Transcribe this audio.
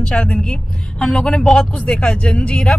4 दिन की। हम लोगों ने बहुत कुछ देखा है, जंजीरा।